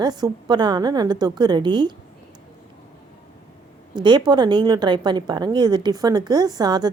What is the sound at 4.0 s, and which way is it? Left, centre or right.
A woman's voice, centre.